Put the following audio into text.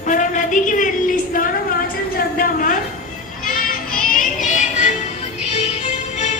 మనం నదికి వెళ్ళి స్నానం ఆచరించేద్దామా?